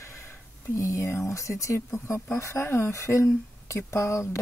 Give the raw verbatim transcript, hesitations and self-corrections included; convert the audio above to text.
Puis euh, on s'est dit pourquoi pas faire un film qui parle.